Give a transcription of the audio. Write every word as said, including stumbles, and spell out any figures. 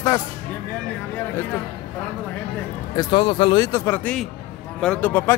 Estás? Bien, bien, mi Javier, aquí Esto. Esperando a la gente. Es todo. Saluditos para ti, para tu papá.